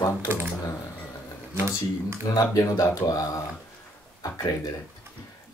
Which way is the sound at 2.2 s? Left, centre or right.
Left.